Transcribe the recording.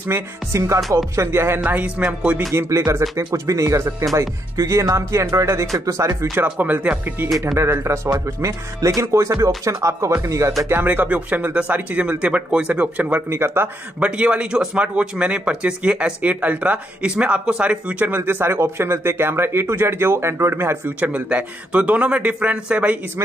इसमें SIM card का option दिया है, ना ही इसमें हम कोई भी गेम प्ले कर सकते हैं, कुछ भी नहीं कर सकते हैं भाई, क्योंकि ये नाम की एंड्रॉइड है। देख सकते हो सारे फीचर आपको मिलते हैं आपकी T800 ultra smart watch में, लेकिन कोई सा भी ऑप्शन आपका वर्क नहीं करता। कैमरे का भी ऑप्शन मिलता है, सारी चीजें मिलती है, बट कोई सा भी ऑप्शन वर्क नहीं करता। बट ये वाली जो स्मार्ट वॉच मैंने परचेस की है S8 Ultra, इसमें आपको सारे फीचर मिलते हैं, सारे ऑप्शन मिलते हैं, camera A to Z जो एंड्रॉइड में हर फीचर मिलता है। तो दोनों में डिफरेंस है भाई, इसमें।